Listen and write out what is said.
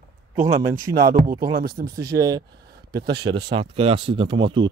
Tuhle menší nádobu, tohle myslím si, že je 65, já si nepamatuju.